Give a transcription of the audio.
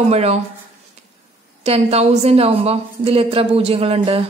ആകുമ്പോഴോ 10,000 ആകുമ്പോൾ ഇതിൽ എത്ര പൂജ്യങ്ങളുണ്ട്?